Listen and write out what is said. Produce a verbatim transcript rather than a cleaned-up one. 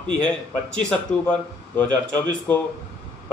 है पच्चीस अक्टूबर दो हज़ार चौबीस को।